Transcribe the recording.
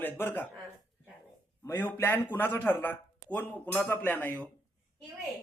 आहेत बरं का. हा, छान आहे. मग ह्यो प्लॅन कुणाचा ठरला? कुणाचा प्लॅन आहे ह्यो? ही व्हय.